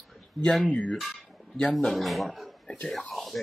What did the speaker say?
腌鱼，腌的那个味儿。哎，这好，这。